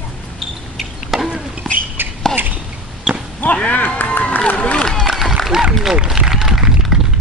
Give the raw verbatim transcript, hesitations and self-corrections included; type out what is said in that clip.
Yeah. Fifteen all.